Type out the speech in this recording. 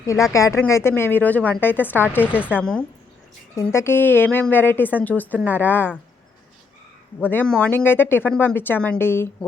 ఇలా క్యాటరింగ్ అయితే మేము ఈరోజు వంట అయితే స్టార్ట్ చేసేసాము. ఇంతకీ ఏమేం వెరైటీస్ అని చూస్తున్నారా? ఉదయం మార్నింగ్ అయితే టిఫిన్ పంపించామండి.